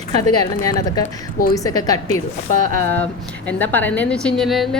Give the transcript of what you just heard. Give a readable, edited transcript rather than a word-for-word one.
അത് കാരണം ഞാനതൊക്കെ വോയിസൊക്കെ കട്ട് ചെയ്തു. അപ്പോൾ എന്താ പറയുന്നതെന്ന് വെച്ച് കഴിഞ്ഞാൽ,